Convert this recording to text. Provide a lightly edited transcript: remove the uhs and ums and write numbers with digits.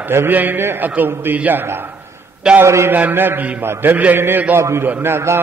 တပြိုင်တည်းအကုန်သေကြတာ။ တာဝတိံသာနတ်ပြည်မှာ တပြိုင်တည်းသွားပြီးတော့ နတ်သား